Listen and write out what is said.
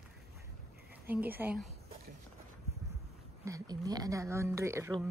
Thank you, sayang. Dan ini ada laundry room.